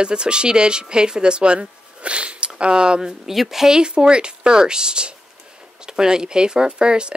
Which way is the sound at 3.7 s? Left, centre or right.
Right.